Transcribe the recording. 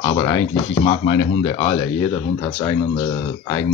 Aber eigentlich, ich mag meine Hunde alle. Jeder Hund hat seinen eigenen.